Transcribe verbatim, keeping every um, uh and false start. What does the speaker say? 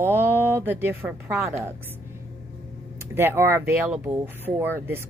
All the different products that are available for this.